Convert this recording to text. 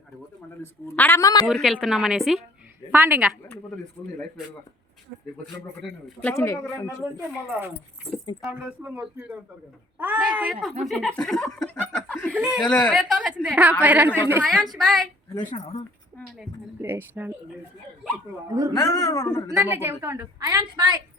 ఆడమ్మ ఊరికి వెళ్తున్నాం అనేసి పాండింగా లచ్చింది. పోయిరాల్సింది. అయాన్ష్ బాయ్. లేచినాను. అయాన్ష్ బాయ్.